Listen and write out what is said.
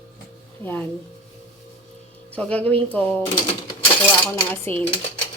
Yan. So, gagawin ko, kukuha ako ng asin.